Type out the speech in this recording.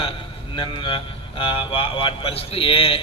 నిన్న వాటి పరిస్థితులు ఏ.